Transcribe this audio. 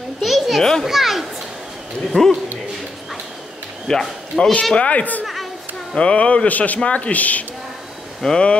Deze is Sprite. Hoe? Ja. Oh, Sprite. Oh, dat zijn smaakjes. Oh.